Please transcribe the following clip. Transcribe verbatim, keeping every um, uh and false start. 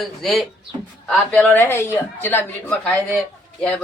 જે આ પેલો રહે એ કેટલા મિનિટમાં ખાય છે એ.